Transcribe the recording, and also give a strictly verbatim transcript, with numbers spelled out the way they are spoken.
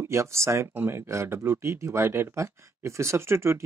F sine omega W T divided by, if you substitute.